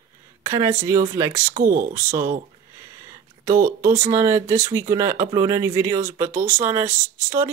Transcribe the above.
Kind of has to deal with like school, so Dolcelana this week will not upload any videos, but Dolcelana starting.